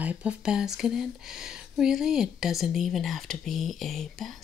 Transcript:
Type of basket, and really it doesn't even have to be a basket.